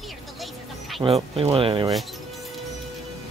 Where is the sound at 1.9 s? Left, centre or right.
Centre.